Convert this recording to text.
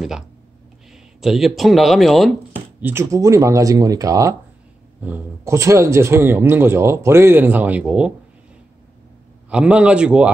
자, 이게 펑 나가면 이쪽 부분이 망가진 거니까 고쳐야 이제 소용이 없는 거죠. 버려야 되는 상황이고, 안 망가지고.